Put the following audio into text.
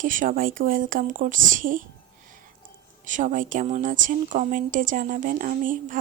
সবাইকে welcome করছি। সবাই কেমন আছেন কমেন্টে জানাবেন। আমি।